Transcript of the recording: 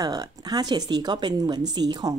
5เฉดสีก็เป็นเหมือนสีของ